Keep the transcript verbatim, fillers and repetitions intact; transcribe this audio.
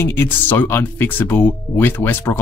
It's so unfixable with Westbrook.